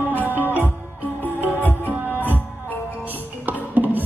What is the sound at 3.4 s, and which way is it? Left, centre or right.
Music, right.